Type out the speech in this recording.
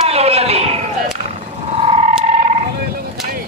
ఉన్నది.